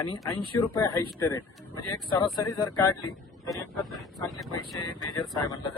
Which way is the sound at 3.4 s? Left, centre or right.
Centre.